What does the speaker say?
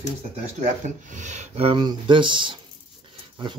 Things that has to happen. This I've